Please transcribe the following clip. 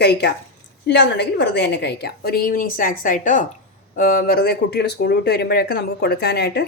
കഴിക്കാം, ഇല്ലാന്നുണ്ടെങ്കിൽ വെറുതെ തന്നെ കഴിക്കാം. ഒരു ഈവനിങ് സ്നാക്സ് ആയിട്ടോ വെറുതെ കുട്ടികൾ സ്കൂൾ വിട്ട് വരുമ്പോഴൊക്കെ നമുക്ക് കൊടുക്കാനായിട്ട്.